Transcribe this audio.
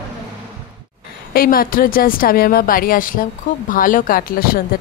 এই মাত্র জাস্ট আমি আমার বাড়ি আসলাম। খুব ভালো কাটলো সন্ধ্যেটা।